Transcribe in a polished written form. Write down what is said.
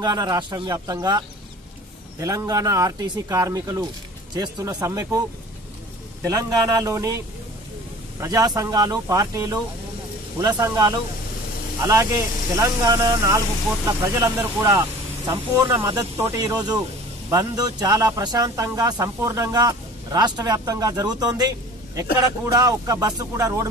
తెలంగాణ రాష్ట్రం వ్యాప్తంగా తెలంగాణ ఆర్టీసీ కార్మికులు చేస్తున్న సమ్మెకు తెలంగాణలోని ప్రజా సంఘాలు, పార్టీలు, కుల సంఘాలు, అలాగే తెలంగాణ 4 కోట్ల ప్రజలందరూ కూడా సంపూర్ణ మద్దతుతోటి ఈరోజు బంద్ చాలా ప్రశాంతంగా సంపూర్ణంగా రాష్ట్ర వ్యాప్తంగా జరుగుతోంది. ఎక్కడ కూడా ఒక్క బస్సు కూడా రోడ్డు.